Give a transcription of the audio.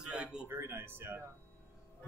Really cool. Very nice, yeah.